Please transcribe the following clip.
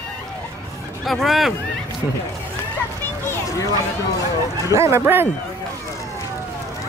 My friend. Hi, my friend.